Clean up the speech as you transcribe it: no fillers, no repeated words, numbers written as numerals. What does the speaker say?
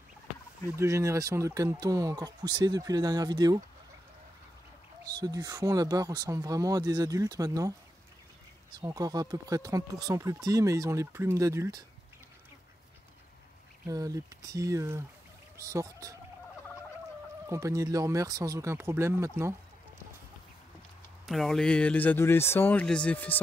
Les deux générations de canetons ont encore poussé depuis la dernière vidéo. Ceux du fond là-bas ressemblent vraiment à des adultes maintenant. Ils sont encore à peu près 30% plus petits, mais ils ont les plumes d'adultes. Les petits sortent accompagnés de leur mère sans aucun problème maintenant. Alors les adolescents, je les ai fait sortir.